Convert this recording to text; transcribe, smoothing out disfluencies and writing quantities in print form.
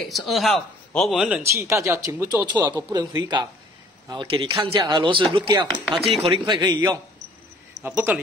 12号，我们冷气大家全部做错了都不能回改。啊，我给你看一下啊，螺丝落掉，啊，这里可能快可以用，啊，不管你。